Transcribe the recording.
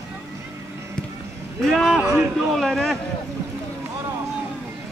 Ja pierdolę, ne?